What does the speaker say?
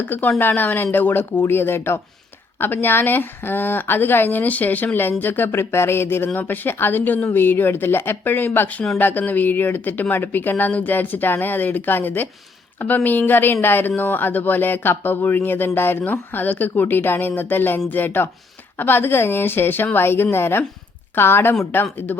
അതൊക്കെ കൊണ്ടാണ് അവൻ എന്റെ കൂടെ കൂടിയത് കേട്ടോ. അപ്പം ഞാൻ അത് കഴിഞ്ഞതിന് ശേഷം ലഞ്ചൊക്കെ പ്രിപ്പയർ ചെയ്തിരുന്നു. പക്ഷേ അതിന്റെ ഒന്നും വീഡിയോ എടുത്തില്ല. എപ്പോഴും ഈ ഭക്ഷണം ഉണ്ടാക്കുന്ന വീഡിയോ എടുത്തിട്ട് മടുപ്പിക്കണ്ടെന്ന് വിചാരിച്ചിട്ടാണ് അത് എടുക്കാഞ്ഞത്. അപ്പോൾ മീൻകറി ഉണ്ടായിരുന്നു, അതുപോലെ കപ്പ പുഴുങ്ങിയതുണ്ടായിരുന്നു. അതൊക്കെ കൂട്ടിയിട്ടാണ് ഇന്നത്തെ ലഞ്ച് കേട്ടോ. അപ്പോൾ അത് കഴിഞ്ഞതിന് ശേഷം വൈകുന്നേരം കാടമുട്ട.